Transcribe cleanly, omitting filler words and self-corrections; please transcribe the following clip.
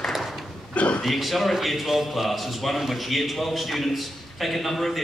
The Accelerate Year 12 class is one in which Year 12 students take a number of their